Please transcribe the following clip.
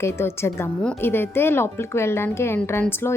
అయితే వచ్చేద్దాము. ఇదైతే లోపలికి వెళ్ళడానికి ఎంట్రన్స్లో.